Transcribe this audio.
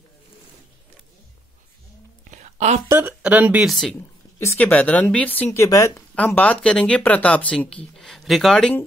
After Ranbir Singh, इसके बाद रणबीर सिंह के बाद हम बात करेंगे प्रताप सिंह की। रिगार्डिंग।